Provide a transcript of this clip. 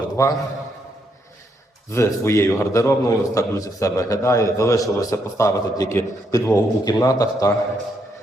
2 з своєю гардеробною. Ось так, друзі, все виглядає. Залишилося поставити тільки підлогу у кімнатах та